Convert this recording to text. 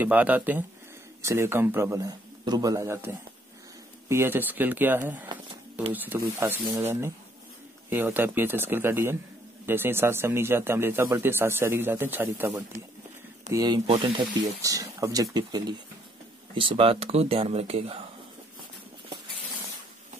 के बाद आते हैं इसलिए कम प्रबल है, दुर्बल आ जाते हैं। पीएच स्केल क्या है, तो इससे तो कोई खास लेना देना नहीं। ये होता है पीएच स्केल का डीएन। जैसे ही 7 से हम नीचे आते हैं अम्लीयता बढ़ती है, 7 से अधिक जाते हैं क्षारीयता बढ़ती है। तो ये इंपॉर्टेंट है पीएच ऑब्जेक्टिव के लिए, इस बात को ध्यान में रखिएगा।